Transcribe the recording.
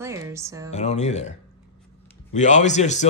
Players, so. I don't either. We obviously are still.